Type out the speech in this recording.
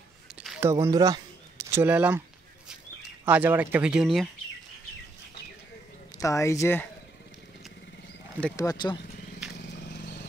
তো বন্ধুরা, চলে এলাম আজ আবার একটা ভিডিও নিয়ে। তা এই যে দেখতে পাচ্ছ।